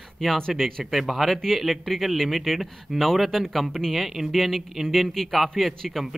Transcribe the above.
यहाँ से देख सकते हैं। भारतीय electrical limited नवरत्न कंपनी है, इंडियन की काफ़ी अच्छी कंपनी।